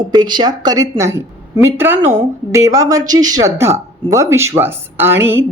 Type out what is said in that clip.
उपेक्षा करीत नाही. मित्रांनो, देवावरची श्रद्धा व विश्वास आणि